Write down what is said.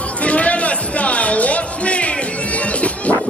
Thriller style, watch me.